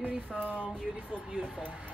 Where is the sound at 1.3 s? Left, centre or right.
Centre.